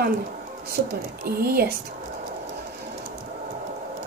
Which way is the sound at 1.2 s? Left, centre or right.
Right.